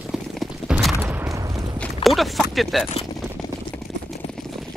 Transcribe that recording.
Who the fuck did that?